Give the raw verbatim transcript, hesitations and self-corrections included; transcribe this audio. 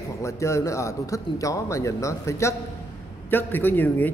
Hoặc là chơi nói ờ à, tôi thích con chó mà nhìn nó phải chất. Chất thì có nhiều nghĩa.